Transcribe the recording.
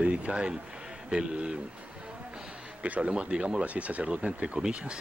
Dedica pues hablemos, digámoslo así, sacerdote entre comillas.